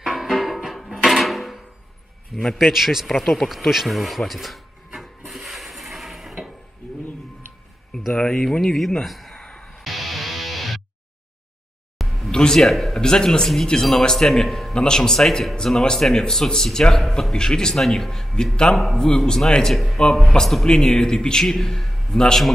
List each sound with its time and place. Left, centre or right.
0.0 s music: centre
1.0 s a sound: centre
2.4 s speech: centre
2.7 s speech: centre
3.1 s a sound: centre
8.1 s speech: centre
8.7 s speech: centre
9.4 s music: left
9.8 s music: centre
12.0 s a sound: centre
12.3 s speech: centre
13.0 s speech: centre